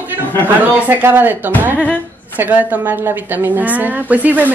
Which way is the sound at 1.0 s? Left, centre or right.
Right.